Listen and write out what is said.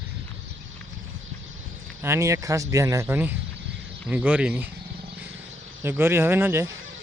આની એક ખાસ ધ્યાન રાખવાની ગોરીની. જો ગોરી હવે ન જાય.